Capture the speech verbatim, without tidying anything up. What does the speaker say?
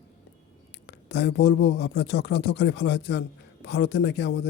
তাই বলবো, আপনার চক্রান্তকারী ভালো হয়ে যান। ভারতে নাকি আমাদের।